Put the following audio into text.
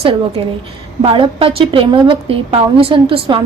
सर्व केले. बाळप्पाची प्रेमळ भक्ती पावनी संत स्वामी.